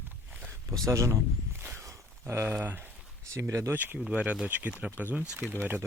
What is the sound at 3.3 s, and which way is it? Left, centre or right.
Speech, right.